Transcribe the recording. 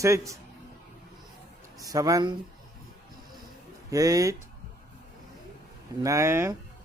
6, 7, 8, 9.